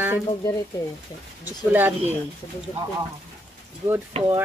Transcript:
Sibog diri kay. Tsokolate. Oo. Good for